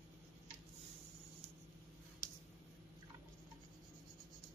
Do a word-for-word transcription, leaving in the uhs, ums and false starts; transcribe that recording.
(no speech)